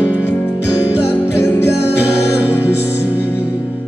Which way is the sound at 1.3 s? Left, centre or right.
Left.